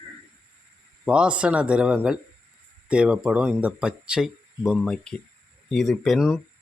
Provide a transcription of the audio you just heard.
வாசன திரவங்கள் தேவைப்படும் இந்த பச்சை பொம்மைக்கு. இது பெண்.